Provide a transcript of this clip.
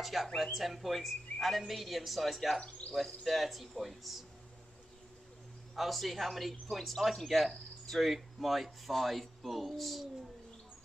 Gap worth 10 points and a medium-sized gap worth 30 points. I'll see how many points I can get through my 5 balls.